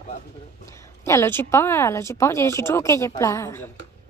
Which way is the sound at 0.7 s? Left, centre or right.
Centre.